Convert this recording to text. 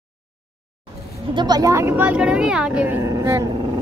तो यहाँ के बाल खड़े हो गए, यहाँ के भी।